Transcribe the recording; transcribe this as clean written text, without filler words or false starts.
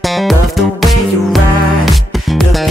Love the way you ride. Look.